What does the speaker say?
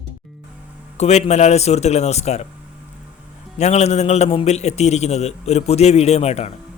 Kuwait Malayali സുഹൃത്തുക്കളെ നമസ്കാരം. ഞങ്ങൾ ഇന്ന് നിങ്ങളുടെ മുമ്പിൽ എത്തിയിരിക്കുന്നത് ഒരു പുതിയ വീഡിയോയുമായിട്ടാണ്.